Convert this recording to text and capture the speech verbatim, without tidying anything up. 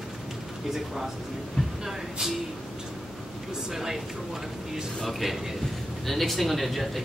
He's across, isn't he? No, he just was so late from work. He just Okay. The next thing on the agenda.